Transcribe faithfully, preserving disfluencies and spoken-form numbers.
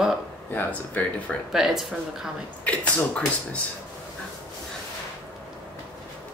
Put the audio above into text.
Book. Yeah, it's very different. But it's for the comics. It's so Christmas.